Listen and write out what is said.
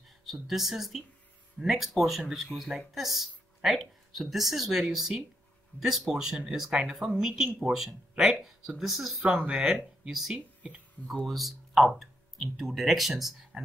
So this is the next portion which goes like this, right? So this is where you see this portion is kind of a meeting portion, right? So this is from where you see it goes out in two directions, and